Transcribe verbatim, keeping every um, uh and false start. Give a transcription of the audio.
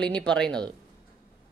ഇനി പറയുന്നത്.